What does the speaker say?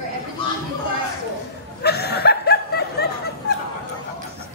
Everything we do for our school.